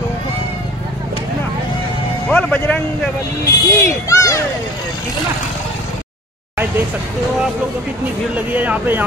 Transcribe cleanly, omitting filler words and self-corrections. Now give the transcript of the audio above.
लोगों को, है ना। बोल बजरंग बली की, ठीक है ना। देख सकते हो आप लोग तो कितनी भीड़ लगी है यहाँ पे। यहाँ।